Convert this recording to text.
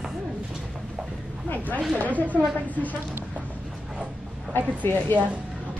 Right here. Does it look like a I could see it, yeah.